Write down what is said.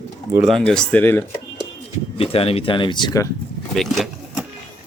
Buradan gösterelim. Bir tane bir tane bir çıkar. Bekle.